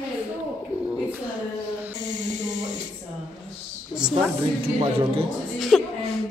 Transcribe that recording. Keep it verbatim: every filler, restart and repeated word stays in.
You can't drink too much, okay?